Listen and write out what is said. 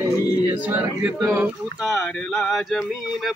स्वर्ग तो उतारला जमीन.